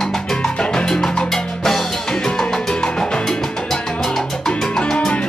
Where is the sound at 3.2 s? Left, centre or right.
Centre.